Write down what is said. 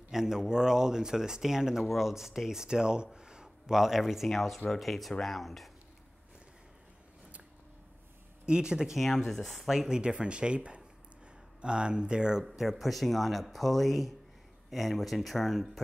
and the world, and so the stand and the world stay still while everything else rotates around. Each of the cams is a slightly different shape. They're pushing on a pulley, and which in turn